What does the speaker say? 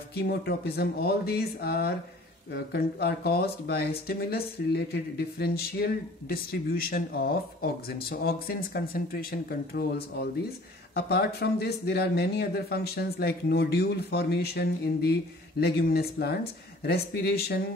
chemotropism, all these are caused by stimulus related differential distribution of auxin. So auxin's concentration controls all these. Apart from this, there are many other functions like nodule formation in the leguminous plants, respiration.